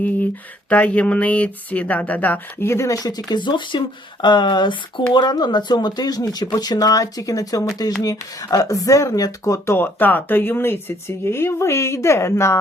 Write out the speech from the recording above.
Таємниці. Да. Єдине, що тільки зовсім скоро, ну, на цьому тижні, чи починають тільки на цьому тижні, зернятко то та таємниці цієї вийде на.